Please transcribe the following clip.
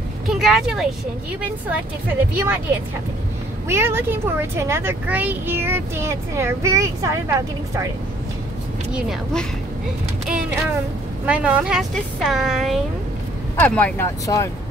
Congratulations, you've been selected for the Viewmont Dance Company. We are looking forward to another great year of dance and are very excited about getting started. You know. And my mom has to sign. I might not sign.